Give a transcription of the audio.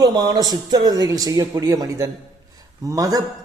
கொடூரமான சித்திரவதைகள் செய்யக்கூடிய மனிதன், மத